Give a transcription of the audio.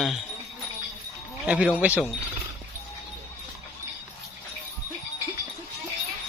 ให้พี่ลงไปส่ง